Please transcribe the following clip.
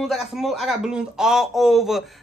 I got some more. I got balloons all over.